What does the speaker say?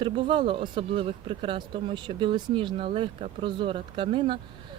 Потребувало особливих прикрас, тому що білосніжна, легка, прозора тканина.